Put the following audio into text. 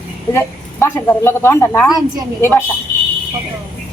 এই যে বাসের ঘরের লগে দোকানটা না, এই বাসা। কত?